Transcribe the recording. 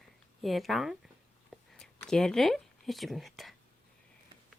얘랑 얘를 해줍니다.